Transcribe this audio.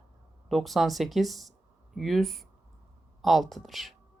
98 106'dır.